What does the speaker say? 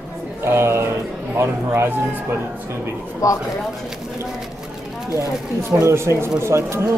Modern Horizons, but it's going to be Walker. Yeah, it's one of those things where it's like, oh,